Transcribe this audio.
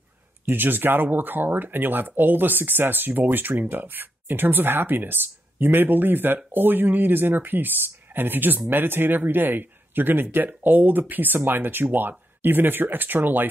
You just got to work hard and you'll have all the success you've always dreamed of. In terms of happiness, you may believe that all you need is inner peace. And if you just meditate every day, you're going to get all the peace of mind that you want, even if your external life